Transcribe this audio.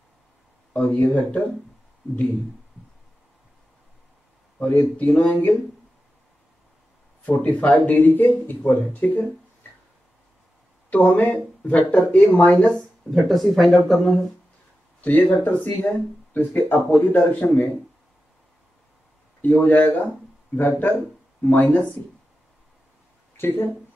और ये vector D है, और ये तीनों एंगल 45 डिग्री के इक्वल है, ठीक है। तो हमें vector A minus vector C find out करना है। तो ये वेक्टर सी है, तो इसके अपोजिट डायरेक्शन में ये हो जाएगा वेक्टर माइनस सी, ठीक है।